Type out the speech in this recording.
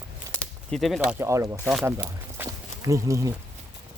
ที่จะเป็นออกจะเอาหรอบ่สองสามดอก นี่นี่นี่